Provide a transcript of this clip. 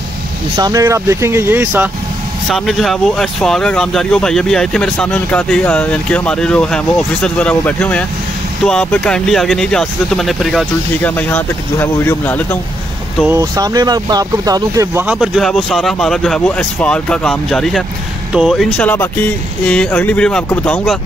सामने अगर आप देखेंगे ये हिस्सा सामने जो है वो एसफाल्ट का काम जारी है। भाई अभी आए थे मेरे सामने, उन्होंने कहा था यानी कि हमारे जो हैं वो ऑफिसर्स वगैरह वो बैठे हुए हैं, तो आप काइंडली आगे नहीं जा सकते। तो मैंने फिर कहा चलो ठीक है, मैं यहाँ तक जो है वो वीडियो बना लेता हूँ। तो सामने मैं आपको बता दूँ कि वहाँ पर जो है वो सारा हमारा जो है वो एसफाल्ट का काम जारी है। तो इंशाल्लाह बाकी अगली वीडियो में आपको बताऊँगा।